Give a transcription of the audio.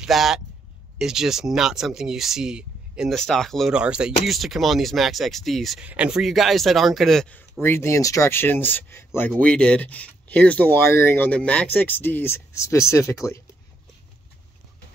That is just not something you see in the stock LoDARs that used to come on these Max XDs. And for you guys that aren't going to read the instructions like we did, here's the wiring on the Max XDs specifically.